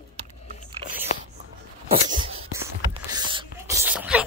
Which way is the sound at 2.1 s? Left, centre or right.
Centre.